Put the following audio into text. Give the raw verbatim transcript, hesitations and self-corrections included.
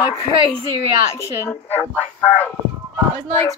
A crazy reaction. I was not.